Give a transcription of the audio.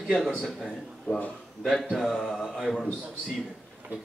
क्या कर सकते हैं, that I want to see.